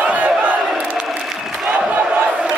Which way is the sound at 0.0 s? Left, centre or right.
Right.